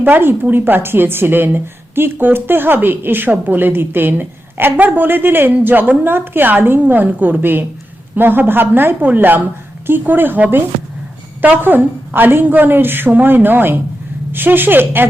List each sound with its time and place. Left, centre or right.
0.0 s a woman's voice: right